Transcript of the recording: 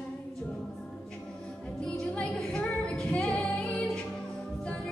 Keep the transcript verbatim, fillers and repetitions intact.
I need you like a hurricane. Thunder.